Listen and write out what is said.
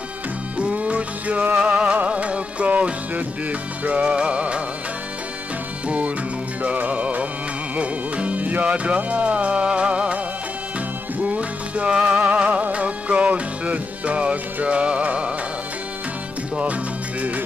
Usah kau sedihkan bundamu tiada, usah kau sesalkan takdir.